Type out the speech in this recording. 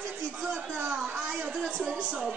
自己做的，哎呦，这个纯手。